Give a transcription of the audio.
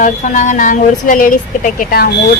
சொன்னாங்க. நாங்கள் ஒரு சில லேடிஸ் கிட்ட கேட்டால் அவங்க.